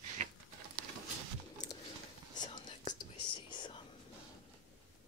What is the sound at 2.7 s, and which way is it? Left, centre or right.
Whispering, left.